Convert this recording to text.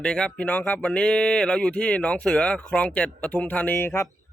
สดีครับพี่น้องครับวันนี้เราอยู่ที่หนองเสือคลอง7ปทุมธานีครับ